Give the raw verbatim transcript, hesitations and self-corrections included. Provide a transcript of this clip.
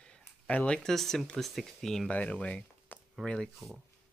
I like the simplistic theme, by the way. Really cool.